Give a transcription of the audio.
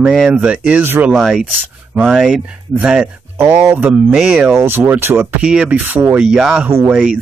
Command the Israelites, right, that all the males were to appear before Yahuweh.